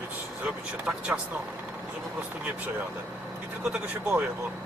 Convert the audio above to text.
Zrobić się tak ciasno, że po prostu nie przejadę. I tylko tego się boję, bo